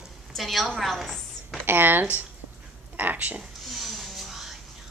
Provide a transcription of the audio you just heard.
Daniela Morales. And action.